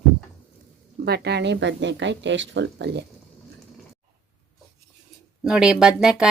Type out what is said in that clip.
ಬಟಾಣಿ ಬದನೆಕಾಯಿ ಟೇಸ್ಟ್ಫುಲ್ ಪಲ್ಯ. ನೋಡಿ, ಬದನೆಕಾಯಿ.